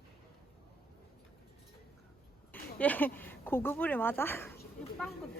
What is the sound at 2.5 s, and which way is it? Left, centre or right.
Speech, centre.